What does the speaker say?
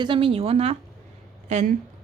Zamieniło na N.